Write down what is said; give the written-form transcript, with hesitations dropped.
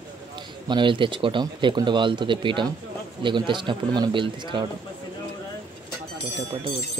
మనం వెళ్ళి తెచ్చుకోవటం, లేకుంటే వాళ్ళతో తెప్పియటం, లేకుంటే తెచ్చినప్పుడు మనం బిల్ తీసుకురావటం. పటపట వచ్చే.